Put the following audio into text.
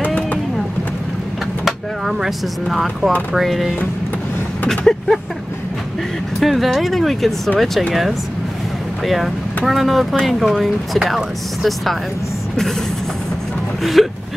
That armrest is not cooperating. If anything we can switch, I guess. But yeah, we're on another plane going to Dallas this time.